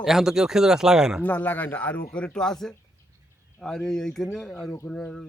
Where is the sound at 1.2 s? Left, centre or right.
Left.